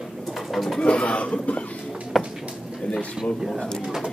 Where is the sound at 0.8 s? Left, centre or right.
Left.